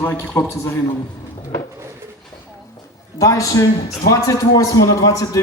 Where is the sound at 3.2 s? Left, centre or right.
Left.